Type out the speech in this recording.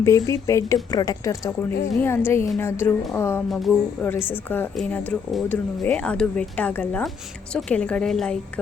Baby bed protector ತೊಗೊಂಡಿದ್ದೀನಿ. ಅಂದರೆ ಏನಾದರೂ ಮಗು ರಿಸಸ್ಗೆ ಏನಾದರೂ ಹೋದ್ರೂ ಅದು ವೆಟ್ ಆಗಲ್ಲ. ಸೊ ಕೆಳಗಡೆ ಲೈಕ್.